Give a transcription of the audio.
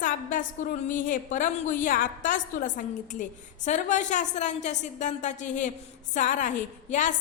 अभ्यास करून मी हे परमगुह्य आत्ताच तुला सांगितले. सर्व शास्त्रांच्या सिद्धांताचे हे सार आहे. या.